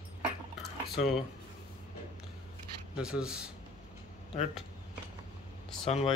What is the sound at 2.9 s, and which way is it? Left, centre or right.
Speech, centre.